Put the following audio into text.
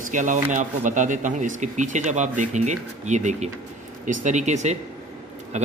इसके अलावा मैं आपको बता देता हूँ, इसके पीछे जब आप देखेंगे, ये देखिए इस तरीके से।